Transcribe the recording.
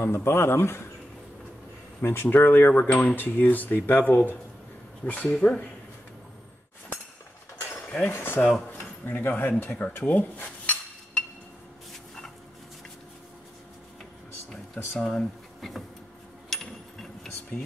On the bottom, mentioned earlier, we're going to use the beveled receiver. Okay, so we're going to go ahead and take our tool. Slide this on this piece.